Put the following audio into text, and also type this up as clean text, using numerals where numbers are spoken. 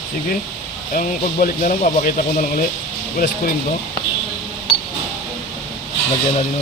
Sige. Ang pagbalik na lang, papakita ko na lang ulit. Press ko rin to. Lagyan na din.